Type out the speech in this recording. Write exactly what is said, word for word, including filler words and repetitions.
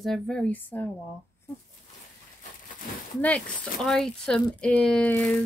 They're very sour. Next item is